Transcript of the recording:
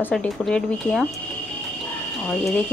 सा डेकोरेट भी किया। और ये देखिए।